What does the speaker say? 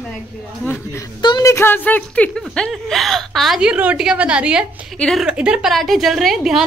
तुम नहीं खा सकती, पर आज ये रोटियां बना रही है। इधर इधर पराठे जल रहे हैं, ध्यान।